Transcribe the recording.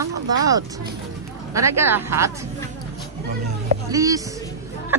How about? Can I get a hat? Please.